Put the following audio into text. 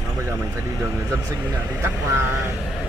Bây giờ mình phải đi đường dân sinh, đi tắt qua.